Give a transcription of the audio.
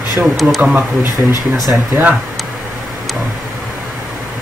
Deixa eu colocar uma cor diferente aqui nessa LTA. Ó.